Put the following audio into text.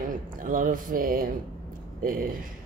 A lot of.